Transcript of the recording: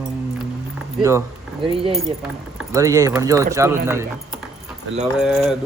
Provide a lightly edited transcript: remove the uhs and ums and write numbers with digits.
જો. ગળી જાય છે પણ. ગળી જાય પણ જો ચાલુ જ નથી. એટલે હવે.